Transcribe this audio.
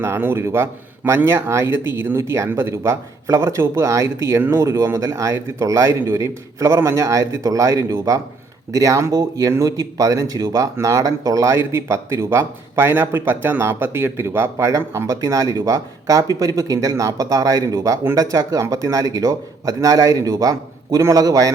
400 രൂപ, മഞ്ഞ 1250 രൂപ, ഫ്ലവർ ചുവപ്പ് 1800 രൂപ മുതൽ 1900 രൂപ വരെയും, ഫ്ലവർ മഞ്ഞ 1900 രൂപ, ഗ്രാമ്പു 815 രൂപ, നാടൻ 910 രൂപ, പൈനാപ്പിൾ പച്ച 48 രൂപ, പഴം 54 രൂപ, കാപ്പിപ്പരിപ്പ് കിൻഡൽ 46,000 രൂപ, ഉണ്ടച്ചാക്ക് 54 കിലോ 14,000 രൂപ, കുരുമുളക്.